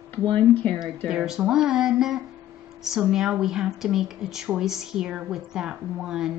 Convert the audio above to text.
One character. There's one. So now we have to make a choice here with that one.